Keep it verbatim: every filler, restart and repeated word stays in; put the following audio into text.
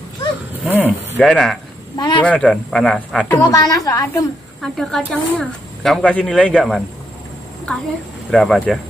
Hmm, nggak enak. Panas. Gimana, Dan? Panas, adem. Kalau panas adem, ada kacangnya. Kamu kasih nilai nggak, Man? Kasih. Berapa aja?